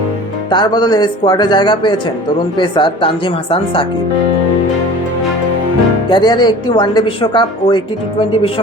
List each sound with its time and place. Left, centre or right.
0.5 s speech: centre
6.1 s speech: centre